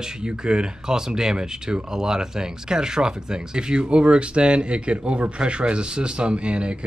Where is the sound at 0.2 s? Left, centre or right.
Right.